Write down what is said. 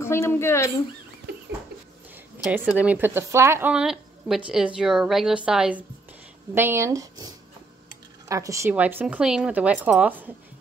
Clean them good. Okay, so then we put the flat on it, which is your regular size band. After she wipes them clean with a wet cloth.